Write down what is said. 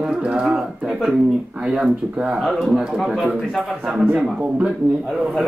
Ada daging ayam juga, ini ada daging kambing komplit nih. Halo, halo.